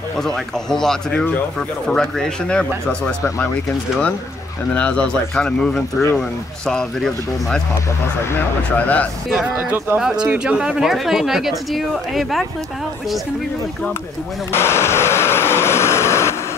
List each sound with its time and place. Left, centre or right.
0.2 s speech: centre
4.7 s speech: centre
8.4 s speech: left
9.9 s speech: centre
14.5 s vehicle: left